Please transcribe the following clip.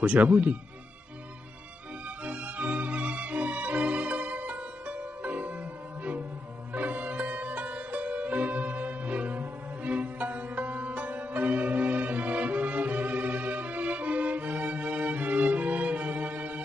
کجا بودی؟